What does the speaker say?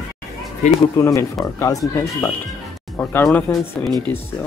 Very good tournament for Carlsen fans, but for Caruana fans, I mean, it is